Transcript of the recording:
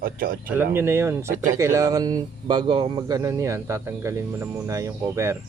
Alam 8-8 lang. nyo na yun. Siyempre, 8-8 kailangan bago ako mag-ano niyan, tatanggalin mo na muna yung cover.